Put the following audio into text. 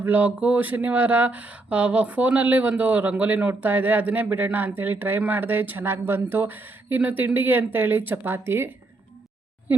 Vlog. ಶನಿವಾರ ಫೋನಲ್ಲಿ ಒಂದು ರಂಗೋಲಿ ನೋಡ್ತಾ ಇದೆ, ಅದನ್ನೇ ಬಿಡೋಣ ಅಂತೇಳಿ ಟ್ರೈ ಮಾಡಿದೆ, ಚೆನ್ನಾಗಿ ಬಂತು. ಇನ್ನು ತಿಂಡಿಗೆ ಅಂತೇಳಿ ಚಪಾತಿ.